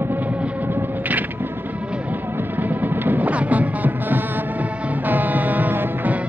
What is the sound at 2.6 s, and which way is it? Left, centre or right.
Music, right.